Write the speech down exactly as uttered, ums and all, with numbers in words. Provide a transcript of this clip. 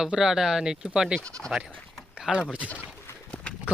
அவராடா நிற்கப்பாண்டி பாரு, காலை பிடிச்சி.